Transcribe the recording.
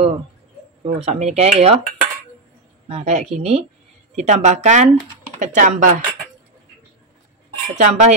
Tuh, sakmene kayak ya. Nah, kayak gini ditambahkan kecambah. Kecambah.